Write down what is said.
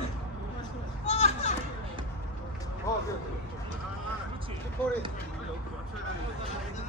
아, 그래. 그렇지. 히코리.